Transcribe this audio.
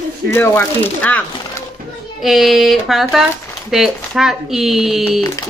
Luego aquí, patatas de sal y